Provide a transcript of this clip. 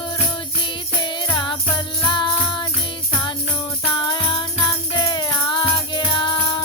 گرو جی تیرا پلا جی، سانوں تاں آنند آ گیا۔